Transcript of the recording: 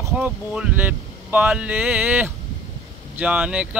हो बोले बाले, जाने का।